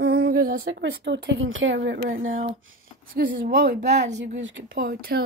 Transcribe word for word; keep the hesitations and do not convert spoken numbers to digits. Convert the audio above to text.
Um, because I think we're still taking care of it right now. This goose is really bad, as you guys could probably tell.